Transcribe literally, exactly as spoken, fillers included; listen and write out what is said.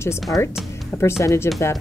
Art. A percentage of that.